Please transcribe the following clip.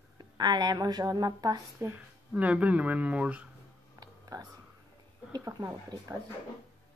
A ne može odmah pasti. Ne brini, meni može. Pazi. Ipak malo pripazi.